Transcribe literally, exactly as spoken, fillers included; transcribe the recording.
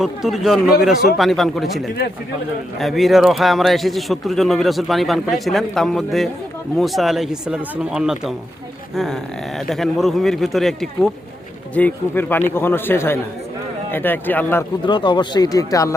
সত্তর জন নবী রাসূল পানি পান করেছিলেন। বীরে রোহা আমরা এসেছি, সত্তর জন নবী রাসূল পানি পান করেছিলেন, তার মধ্যে মুসা আলাইহিস সালাম অন্যতম। হ্যাঁ, দেখেন মরুভূমির ভিতরে একটি কূপ, যেই কূপের পানি কখনো শেষ হয় না। এটা একটি আল্লাহর কুদরত, অবশ্যই এটি একটি আল্লাহ।